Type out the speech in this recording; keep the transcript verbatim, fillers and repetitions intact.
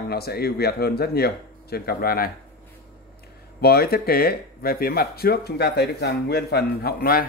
Nó sẽ ưu việt hơn rất nhiều trên cặp loa này. Với thiết kế về phía mặt trước, chúng ta thấy được rằng nguyên phần họng loa.